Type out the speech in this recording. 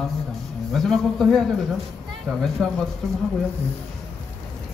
합니다. 네, 마지막 곡도 해야죠, 그죠? 자, 멘트 한번 좀 하고요. 예.